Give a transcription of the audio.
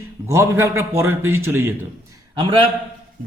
ঘ বিভাগটা পরের পেজে চলে যেত। আমরা।